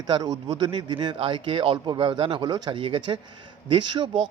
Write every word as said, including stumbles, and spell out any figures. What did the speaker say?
তার উদ্বোধনী দিনের আয়কে অল্প ব্যবধানে হলেও ছাড়িয়ে গেছে। দেশীয়।